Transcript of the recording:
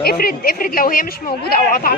افرض لو هي مش موجودة أو قطعت.